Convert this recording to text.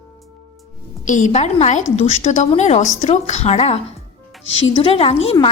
এইবার মায়ের দুষ্ট দমনের অস্ত্র খাঁড়া সিঁদুরে রাঙিয়ে।